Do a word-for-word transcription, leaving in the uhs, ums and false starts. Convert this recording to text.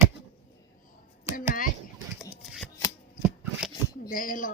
ต้นไม้ เดี๋ยวรอ.